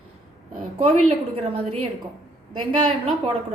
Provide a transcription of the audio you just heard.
கோவிலில் கொடுக்குற மாதிரியே இருக்கும். வெங்காயம்லாம் போடக்கூடாது.